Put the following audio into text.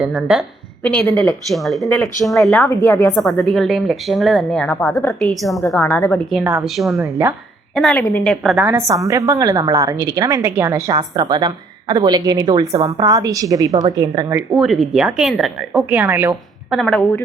വരുന്നുണ്ട്. പിന്നെ ഇതിന്റെ ലക്ഷ്യങ്ങൾ എല്ലാ വിദ്യാഭ്യാസ പദ്ധതികളുടെയും ലക്ഷ്യങ്ങൾ തന്നെയാണ്. അപ്പോൾ അത് പ്രത്യേകിച്ച് നമുക്ക് കാണാതെ പഠിക്കേണ്ട ആവശ്യമൊന്നുമില്ല. എന്നാലും ഇതിന്റെ പ്രധാന സംരംഭങ്ങൾ നമ്മൾ അറിഞ്ഞിരിക്കണം. എന്തൊക്കെയാണ്? ശാസ്ത്രപഥം, അതുപോലെ ഗണിതോത്സവം, പ്രാദേശിക വിഭവ കേന്ദ്രങ്ങൾ, ഊരുവിദ്യാ കേന്ദ്രങ്ങൾ. ഓക്കെ ആണല്ലോ. അപ്പോൾ നമ്മുടെ ഊരു